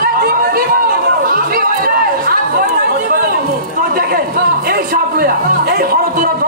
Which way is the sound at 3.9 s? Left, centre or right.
Right.